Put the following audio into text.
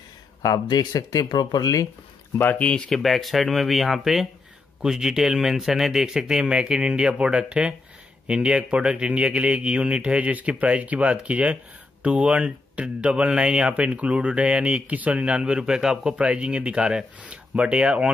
आप देख सकते हैं प्रॉपरली। बाकी इसके बैक साइड में भी यहाँ पे कुछ डिटेल मेंशन है, देख सकते हैं। Make in India product है, इंडिया एक प्रोडक्ट इंडिया के लिए एक यूनिट है। जो इसकी प्राइस की बात की जाए 2199 यहाँ पे इंक्लूडेड है, यानी 2199 रुपये का आपको प्राइसिंग दिखा रहा है। बट यार।